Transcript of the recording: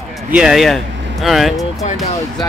Yeah. All right. So we'll find out exactly.